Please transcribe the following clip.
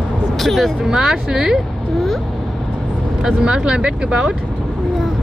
Fütterst du Marshall? Hm? Hast du Marshall ein Bett gebaut? Ja.